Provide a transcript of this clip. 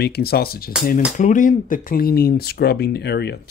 Making sausages, and including the cleaning, scrubbing area.